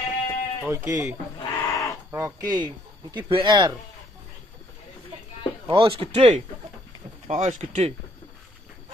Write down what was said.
Oh, iki. Rocky, iki BR. Oh, wis gede. Oh, wis gede.